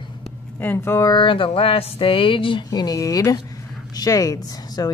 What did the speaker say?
And for the last stage, you need shades. So